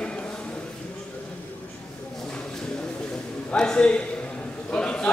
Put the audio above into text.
30.